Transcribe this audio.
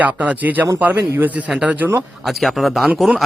আপনারা যে যেমন পারবেন ইউএসজি সেন্টারের জন্য আজকে আপনারা দান করুন।